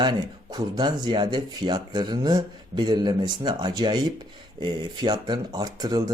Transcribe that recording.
Yani kurdan ziyade fiyatlarını belirlemesine acayip fiyatların arttırıldığını.